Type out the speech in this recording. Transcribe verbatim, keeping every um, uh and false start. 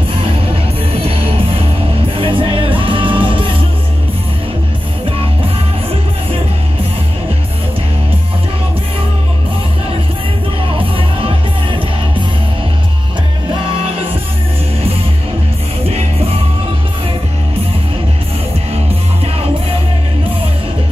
Let me tell you, I'm vicious, not passive aggressive. I got my finger on the pulse and it's straight into a hole and I get it. And I'm a savage. It's automatic. I got a way of making noise.